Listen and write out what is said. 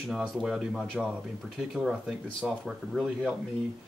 the way I do my job. In particular, I think this software could really help me